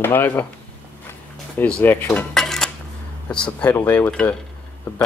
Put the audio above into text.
Them over. There's the actual, that's the pedal there with the